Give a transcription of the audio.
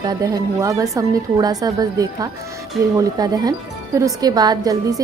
दहन हुआ। बस हमने थोड़ा सा बस देखा ये होलिका दहन। फिर उसके बाद जल्दी से।